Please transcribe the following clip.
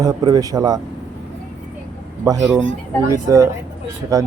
प्रवेशाला बाहेरून विविध ठिकाणी.